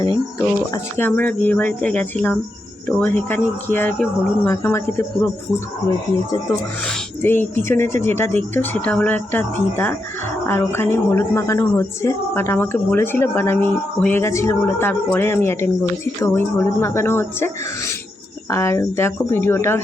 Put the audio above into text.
তো আজকে আমরা বিয়ে বাড়িতে গেছিলাম, তো সেখানে গিয়ে আর কি হলুদ মাখামাখিতে পুরো ভূত করে দিয়েছে। তো এই পিছনে যেটা দেখছো সেটা হলো একটা দিদা, আর ওখানে হলুদ মাখানো হচ্ছে। বাট আমাকে বলেছিল, বাট আমি হয়ে গেছিলো বলে তারপরে আমি অ্যাটেন্ড করেছি। তো ওই হলুদ মাখানো হচ্ছে, আর দেখো ভিডিওটা।